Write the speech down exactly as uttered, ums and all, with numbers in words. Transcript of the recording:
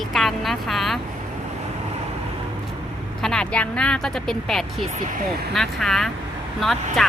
กันนะคะ ขนาดยางหน้าก็จะเป็นแปดขีดสิบหก นะคะน็อตจะ